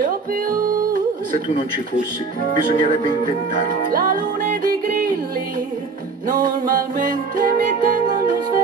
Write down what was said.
Più. Se tu non ci fossi, bisognerebbe inventarti. La luna ed i grilli normalmente mi tengono sveglio.